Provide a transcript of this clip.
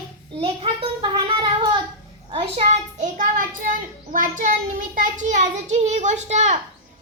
लेखातून पाहणार आहोत. अशाच एका वाचन निमित्ताची आजची ही गोष्ट.